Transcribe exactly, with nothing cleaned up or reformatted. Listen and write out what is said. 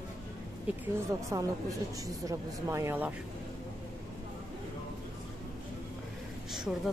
iki yüz doksan dokuz üç yüz lira bu zmanyalar. Şurada.